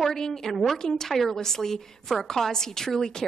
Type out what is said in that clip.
And working tirelessly for a cause he truly cares.